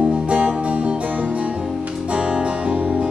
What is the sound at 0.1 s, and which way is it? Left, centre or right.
Music, right.